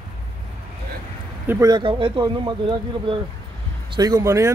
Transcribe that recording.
Y podía acabar, esto es un material aquí lo podía seguir componiendo.